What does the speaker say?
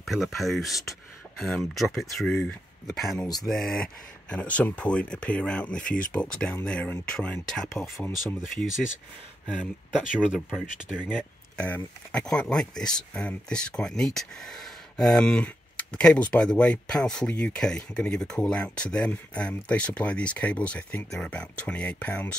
Pillar post, drop it through the panels there, and at some point appear out in the fuse box down there and try and tap off on some of the fuses. That's your other approach to doing it. I quite like this. This is quite neat. The cables, by the way, Powerful UK. I'm going to give a call out to them. They supply these cables. I think they're about £28.